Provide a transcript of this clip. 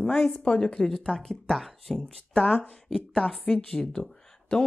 Mas pode acreditar que tá, gente, tá e tá fedido. Então,